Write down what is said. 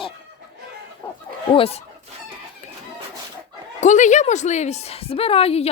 Ось. Коли є можливість, збираю.